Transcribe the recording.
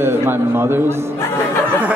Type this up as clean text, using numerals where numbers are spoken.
My mother's.